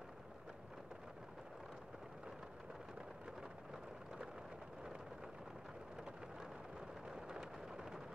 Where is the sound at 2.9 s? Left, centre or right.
Right.